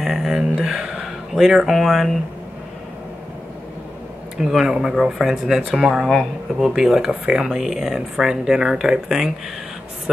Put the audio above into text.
And later on, I'm going out with my girlfriends, and then tomorrow it will be like a family and friend dinner type thing.